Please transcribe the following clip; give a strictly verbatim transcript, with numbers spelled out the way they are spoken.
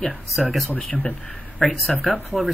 Yeah, so I guess we'll just jump in. Alright, so I've got Pullovers.